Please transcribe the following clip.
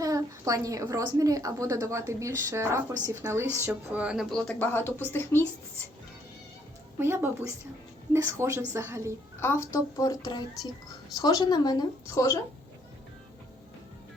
В плані в розмірі, або додавати більше ракурсів на лист, щоб не було так багато пустих місць. Моя бабуся не схожа взагалі. Автопортретик. Схоже на мене? Схоже?